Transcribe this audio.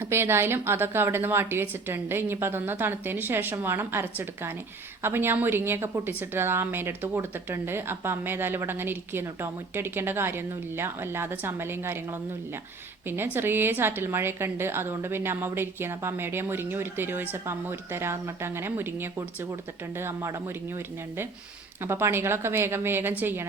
അപ്പോൾ ഏതായാലും അതൊക്കെ അവിടെ നിന്ന് വാട്ടി വെച്ചിട്ടുണ്ട്. ഇനിയിപ്പോൾ അതൊന്ന് തണുത്തതിന് ശേഷം വേണം അരച്ചെടുക്കാൻ. അപ്പോൾ ഞാൻ മുരിങ്ങയൊക്കെ പൊട്ടിച്ചിട്ട് അത് ആ അമ്മേന്റെ അടുത്ത് കൊടുത്തിട്ടുണ്ട്. അപ്പോൾ അമ്മ ഏതായാലും ഇവിടെ അങ്ങനെ ഇരിക്കുന്നു കേട്ടോ. മുറ്റടിക്കേണ്ട കാര്യമൊന്നുമില്ല, വല്ലാതെ ചമ്മലയും കാര്യങ്ങളൊന്നുമില്ല. പിന്നെ ചെറിയ ചാറ്റൽ മഴയൊക്കെ ഉണ്ട്, അതുകൊണ്ട് പിന്നെ അമ്മ ഇവിടെ ഇരിക്കുകയാണ്. അപ്പോൾ അമ്മയോട് ഞാൻ മുരിങ്ങ ഒരു തരുമോ ചോദിച്ചപ്പോൾ അമ്മ ഒരു തരാറിഞ്ഞിട്ട് അങ്ങനെ മുരിങ്ങ പൊടിച്ച് കൊടുത്തിട്ടുണ്ട്. അമ്മ അവിടെ മുരിങ്ങ ഉരുന്നുണ്ട്. അപ്പോൾ പണികളൊക്കെ വേഗം വേഗം ചെയ്യണം.